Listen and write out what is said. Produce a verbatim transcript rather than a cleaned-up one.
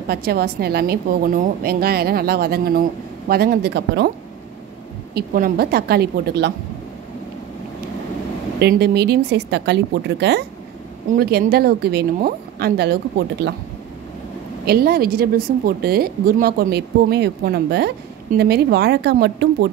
பச்சை வாசனை எல்லாமே போகணும். வெங்காயம் எல்லாம் நல்லா வதங்கணும். வதங்கினதுக்கப்புறம் இப்போ நம்ம தக்காளி போட்டுக்கலாம். ரெண்டு மீடியம் சைஸ் தக்காளி போட்டிருக்கேன். உங்களுக்கு எந்த அளவுக்கு வேணுமோ அந்த அளவுக்கு போட்டுக்கலாம். எல்லா வெஜிடபிள்ஸும் போட்டு குருமா குழம்பு எப்போவுமே வைப்போம் நம்ம. இந்தமாரி வாழைக்காய் மட்டும் போட்டு.